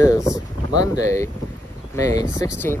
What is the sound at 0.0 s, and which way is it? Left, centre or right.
Boat, centre.